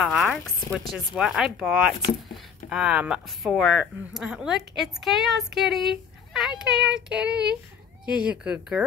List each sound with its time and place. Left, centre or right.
0.0 s speech: centre